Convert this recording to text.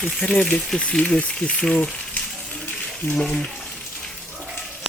এখানে দেখতেছি বেশ কিছু মোম।